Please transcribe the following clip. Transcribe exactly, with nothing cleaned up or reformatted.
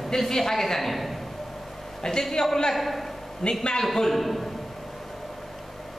الدلفي حاجة ثانية. الدلفي يقول لك نجمع الكل.